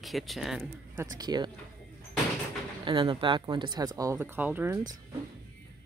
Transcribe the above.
Kitchen. That's cute. And then the back one just has all the cauldrons.